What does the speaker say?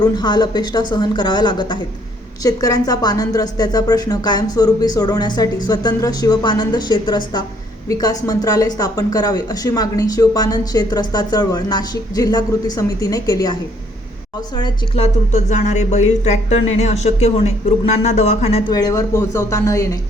हालअपेष्टा सहन कराव्या लागत आहेत. शेतकऱ्यांचा पाणंद रस्त्याचा प्रश्न कायमस्वरूपी सोडवण्यासाठी स्वतंत्र शिवपानंद शेतरस्ता विकास मंत्रालय स्थापन करावे, अशी मागणी शिवपानंद शेतरस्ता चळवळ नाशिक जिल्हा कृती समितीने केली आहे. पावसाळ्यात चिखलात रुतत जाणारे बैल, ट्रॅक्टर नेणे अशक्य होणे, रुग्णांना दवाखान्यात वेळेवर पोहोचवता न येणे.